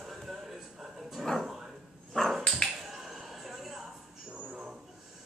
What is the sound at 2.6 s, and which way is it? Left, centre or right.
Finger snapping, centre.